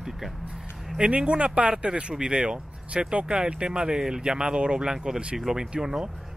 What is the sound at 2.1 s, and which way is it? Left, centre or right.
Speech, right.